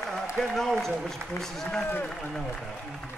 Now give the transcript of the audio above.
Getting older, which of course is nothing that I know about. Nothing.